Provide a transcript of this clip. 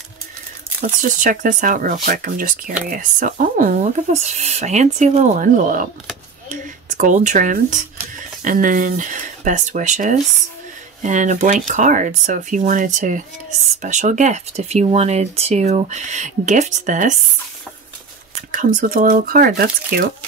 Let's just check this out real quick. I'm just curious. So, oh, look at this fancy little envelope. It's gold trimmed, and then best wishes, and a blank card. So if you wanted to, special gift, if you wanted to gift this, comes with a little card. That's cute.